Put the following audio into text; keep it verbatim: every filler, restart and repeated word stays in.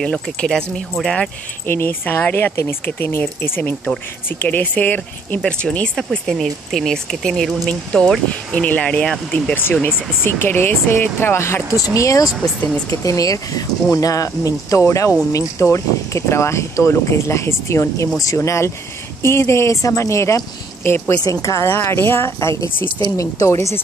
En lo que quieras mejorar en esa área, tenés que tener ese mentor. Si querés ser inversionista, pues tenés, tenés que tener un mentor en el área de inversiones. Si querés eh, trabajar tus miedos, pues tenés que tener una mentora o un mentor que trabaje todo lo que es la gestión emocional. Y de esa manera, eh, pues en cada área existen mentores.